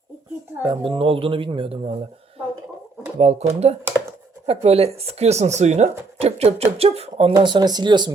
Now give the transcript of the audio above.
İki tane. Ben bunun ne olduğunu bilmiyordum valla. Balkon. Balkonda. Bak böyle sıkıyorsun suyunu. Çöp çöp çöp çöp. Ondan sonra siliyorsun.